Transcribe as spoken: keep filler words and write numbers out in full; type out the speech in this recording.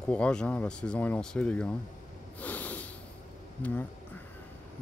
Courage, hein, la saison est lancée, les gars. Hein. Ouais.